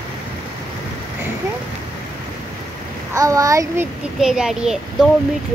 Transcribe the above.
आवाज भी इतनी तेज आ रही है। 2 मिनट।